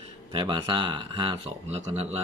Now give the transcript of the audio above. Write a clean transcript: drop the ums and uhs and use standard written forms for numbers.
แพ้บาร์ซ่า 5-2 แล้วก็นัดล่า